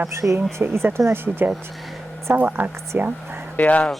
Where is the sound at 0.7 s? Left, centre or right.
Right.